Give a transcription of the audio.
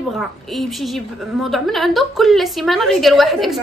بغى يمشي يجيب موضوع من عنده، كل سيمانه غيدير واحد.